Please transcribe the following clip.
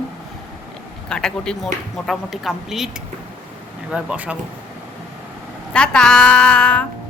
কাটাকুটি মোটামুটি কমপ্লিট, এবার বসাবো। টাটা।